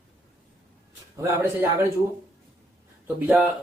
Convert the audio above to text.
હવે આપણે સહેજ આગળ જુઓ તો બીજા.